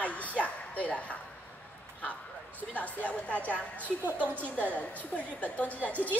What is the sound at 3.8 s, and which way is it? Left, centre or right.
Speech, right.